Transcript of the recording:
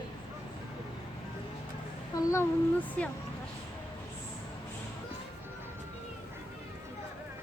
Allah, bunu nasıl yaptılar?